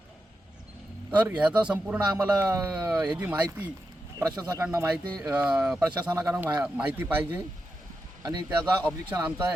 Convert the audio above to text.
तर ह्याचा संपूर्ण आम्हाला ह्याची माहिती प्रशासकांना माहिती, प्रशासनाकडं माहिती पाहिजे आणि त्याचा ऑब्जेक्शन आमचा.